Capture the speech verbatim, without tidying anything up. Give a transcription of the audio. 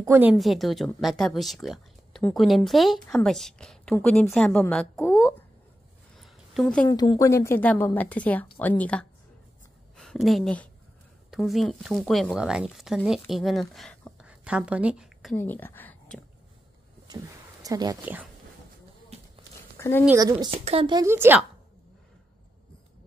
동꼬 냄새도 좀 맡아보시고요. 동꼬 냄새 한 번씩. 동꼬 냄새 한 번 맡고, 동생 동꼬 냄새도 한번 맡으세요. 언니가. 네네. 동생 동꼬에 뭐가 많이 붙었네. 이거는 다음번에 큰언니가 좀, 좀 처리할게요. 큰언니가 좀 시크한 편이죠?